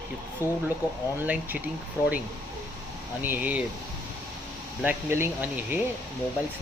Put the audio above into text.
हे चोर लोक online cheating, frauding आणि हे ब्लॅकमेलिंग आणि हे मोबाईल.